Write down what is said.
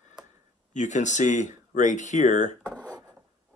You can see right here.